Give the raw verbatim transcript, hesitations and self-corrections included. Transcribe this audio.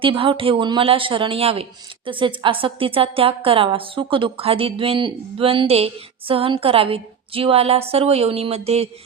भक्तिभाव ठेवून मला शरण यावे. तसेच आसक्तीचा त्याग करावा. सुख दुःखादी द्वंद्वे सहन करावीत. जीवाला सर्व योनीमध्ये.